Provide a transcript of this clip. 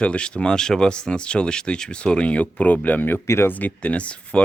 Çalıştı, marşa bastınız, çalıştı, hiçbir sorun yok, problem yok. Biraz gittiniz.